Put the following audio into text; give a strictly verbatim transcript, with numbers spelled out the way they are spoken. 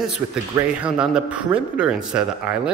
With the Greyhound on the perimeter instead of the island.